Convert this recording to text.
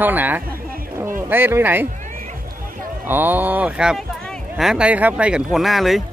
าหนา โอ้ ได้ไปไหน อ๋อ ครับ ฮะ ได้ครับ ได้กั๋นทั่วหน้าเลย